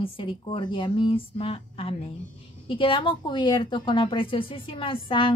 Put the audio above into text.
Misericordia misma. Amén. Y quedamos cubiertos con la preciosísima sangre.